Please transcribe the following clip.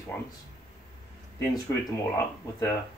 Ones, then screwed them all up with the